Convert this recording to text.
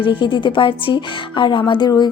রেখে দিতে পারছি। আর আমাদের ওই